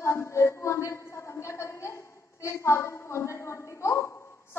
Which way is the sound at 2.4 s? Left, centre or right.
Left.